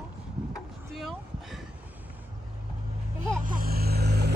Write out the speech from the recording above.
Do.